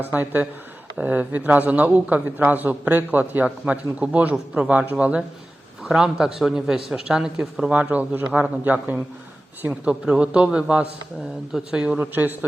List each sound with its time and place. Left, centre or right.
0.1 s a man's voice: right
9.9 s a man's voice: centre
11.9 s a man's voice: right